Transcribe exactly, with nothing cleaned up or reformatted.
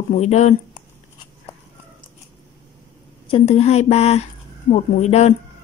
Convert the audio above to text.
Mũi đơn. Chân thứ hai mươi ba, một mũi đơn.